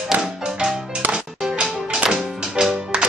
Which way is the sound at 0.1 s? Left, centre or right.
Centre.